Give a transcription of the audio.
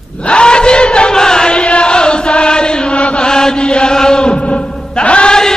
لا زلت معي أوسار وخادي أو.